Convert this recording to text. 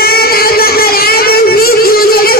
ألعاب الفيديو.